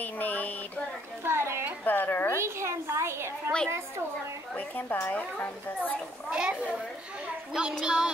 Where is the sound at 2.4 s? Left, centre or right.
Right.